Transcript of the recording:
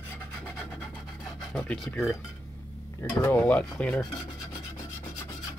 Help you keep your grill a lot cleaner.